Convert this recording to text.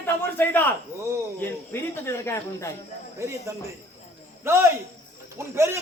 தவறு செய்தால் என் பெரிய தந்தை எதற்காக கொண்டாய்? பெரிய தந்தை. டேய், உன் பெரிய.